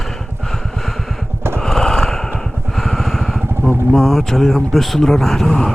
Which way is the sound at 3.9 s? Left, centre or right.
Centre.